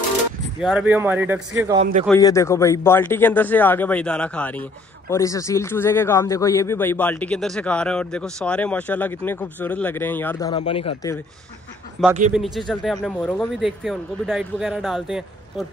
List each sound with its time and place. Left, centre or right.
0.6 s speech: centre
1.8 s speech: right
2.0 s a man's voice: centre
12.0 s speech: centre